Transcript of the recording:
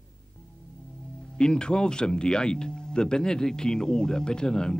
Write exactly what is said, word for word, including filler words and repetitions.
In twelve seventy-eight, the Benedictine order, better known